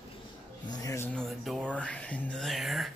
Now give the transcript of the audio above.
And here's another door into there.